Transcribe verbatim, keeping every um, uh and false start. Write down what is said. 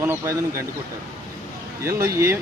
జీవనోపాధిని గండి కొట్టారు. వీళ్ళు ఏ.